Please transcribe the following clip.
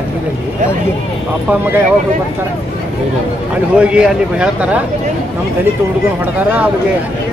ಅಪ್ಪ ಮಗ ಯಾವಾಗ ಹೋಗಿ ಬರ್ತಾರೆ? ಅಲ್ಲಿ ಹೋಗಿ ಅಲ್ಲಿ ಹೇಳ್ತಾರ, ನಮ್ಮ ದಲಿತ ಹುಡುಗನ ಹೊಡೆದಾರ, ಅವ್ರಿಗೆ.